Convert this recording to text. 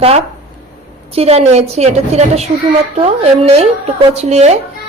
Cup চিরা নিয়েছি। এটা চিরাটা শুধুমাত্র এমনি একটু কচলিয়ে।